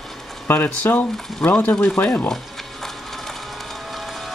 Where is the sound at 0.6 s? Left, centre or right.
Left.